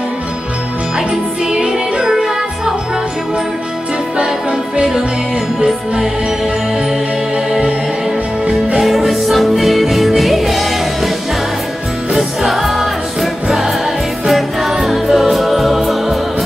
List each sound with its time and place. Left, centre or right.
0.9 s music: centre
4.2 s music: right
5.6 s music: centre
8.7 s music: centre
12.2 s music: centre